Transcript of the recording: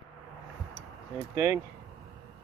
Same thing.